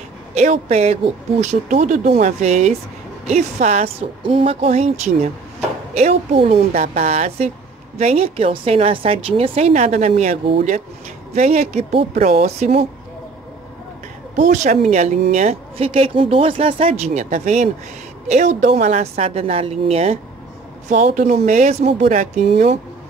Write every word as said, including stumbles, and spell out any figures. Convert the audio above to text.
Eu pego, puxo tudo de uma vez e faço uma correntinha. Eu pulo um da base, venho aqui, ó, sem laçadinha, sem nada na minha agulha, venho aqui pro próximo, puxo a minha linha, fiquei com duas laçadinhas, tá vendo? Eu dou uma laçada na linha, volto no mesmo buraquinho.